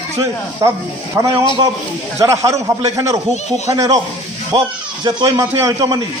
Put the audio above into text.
Tak thanai ongko jara harung haplai khainai rok, huk huk khainai rok, bok je toi mathai oi tongmani.